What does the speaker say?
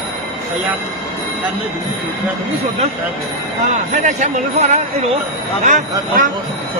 พยายามทำให้ถึงที่สุดครับ ถึงที่สุดนะ ครับผม ให้ได้แชมป์เหมือนพ่อนะไอ้หนูนะ ครับ